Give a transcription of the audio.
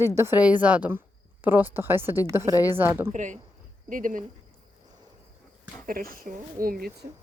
Сидить до Фреї задом. Просто хай сидить до Фреї задом. Фрей, іди до мене. Хорошо, умница.